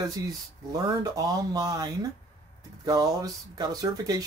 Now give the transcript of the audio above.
He's learned online, got a certification.